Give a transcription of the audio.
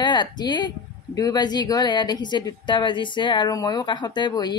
ৰাতি 2 বাজি গ'ল, এয়া দেখিছে 2টা বাজিছে আৰু ময়ো কাষতে বহি।